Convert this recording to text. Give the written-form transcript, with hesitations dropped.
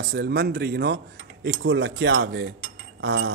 Del mandrino e con la chiave a